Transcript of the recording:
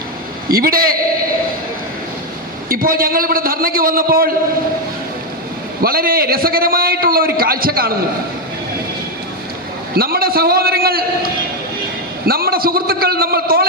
ഇവിടെ ഇപ്പോൾ ഞങ്ങളിവിടെ ധർണയ്ക്ക് വന്നപ്പോൾ വളരെ രസകരമായിട്ടുള്ള ഒരു കാഴ്ച കാണുന്നു. നമ്മുടെ സഹോദരങ്ങൾ, നമ്മുടെ സുഹൃത്തുക്കൾ നമ്മൾ തോളെ.